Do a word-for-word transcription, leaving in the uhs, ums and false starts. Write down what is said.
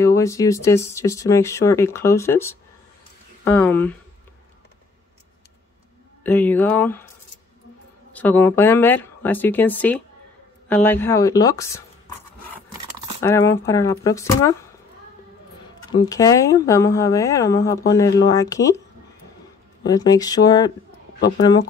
Always use this just to make sure it closes. Um, there you go. So como pueden ver, as you can see, I like how it looks. Ahora vamos para la próxima. Ok, vamos a ver, vamos a ponerlo aquí. Let's make sure lo ponemos.